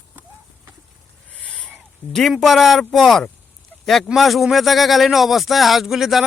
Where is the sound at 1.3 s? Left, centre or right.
Left.